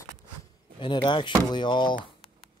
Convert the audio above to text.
And it actually all